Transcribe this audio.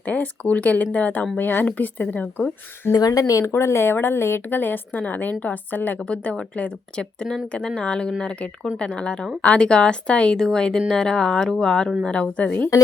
స్కూల్కి వెళ్ళిన తర్వాత అమ్మయ్య అనిపిస్తుంది నాకు. ఎందుకంటే నేను కూడా లేవడం లేట్గా లేస్తున్నాను. అదేంటో అస్సలు లెగబుద్ధి అవ్వట్లేదు. చెప్తున్నాను కదా, 4:30కి పెట్టుకుంటాను అలారం. అది కాస్త 5, 5:30, 6, 6:30 అవుతుంది.